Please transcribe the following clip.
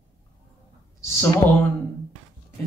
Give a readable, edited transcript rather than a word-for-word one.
ስምዖን።